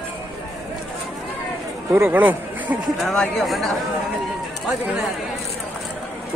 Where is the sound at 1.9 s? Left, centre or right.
Right.